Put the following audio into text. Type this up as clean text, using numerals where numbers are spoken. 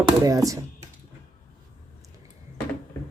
পড়ে আছে।